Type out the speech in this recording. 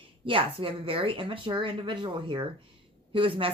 Yes, we have a very immature individual here who is messing.